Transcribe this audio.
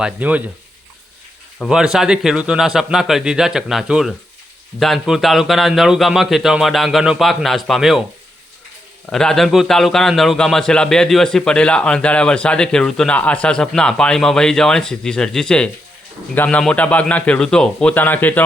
News. વરસાદે ખેડૂતોના સપના કરી દીધા ચકનાચૂર. ધાનપુર તાલુકાના નળુ ગામમાં ખેતરોમાં ડાંગરનો પાક નાશ પામ્યો. રાધનપુર તાલુકાના નળુ ગામમાં છેલ્લા 2 દિવસથી પડેલા અણધાર્યા વરસાદે ખેડૂતોના આશા સપના પાણીમાં વહી જવાની સ્થિતિ સર્જી છે. ગામના મોટાભાગના ખેડૂતો પોતાના ખેતરો